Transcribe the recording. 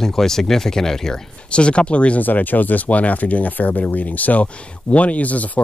Quite significant out here. So there's a couple of reasons that I chose this one after doing a fair bit of reading. So one, it uses a